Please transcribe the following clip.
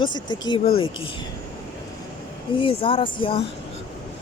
Досить такий великий. І зараз я